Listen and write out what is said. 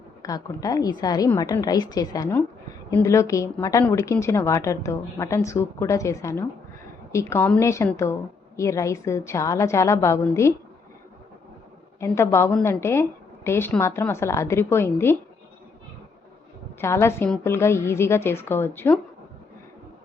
కాకుండా ఈసారి mutton rice చేశాను. ఇందులోకి మటన్ ఉడికించిన వాటర్తో మటన్ సూప్ కూడా చేశాను. ఈ కాంబినేషన్తో ఈ రైస్ చాలా చాలా బాగుంది. ఎంత బాగుందంటే టేస్ట్ మాత్రం అసలు అదిరిపోయింది. చాలా సింపుల్గా ఈజీగా చేసుకోవచ్చు.